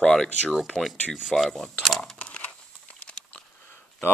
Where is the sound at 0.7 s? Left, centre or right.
Centre.